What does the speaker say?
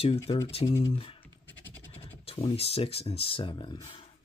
2, 13, 26, and 7.